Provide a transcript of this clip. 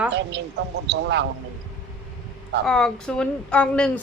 แต้มหนึ่งต้องบนสองล่างเลย ครับ ออก0ออก1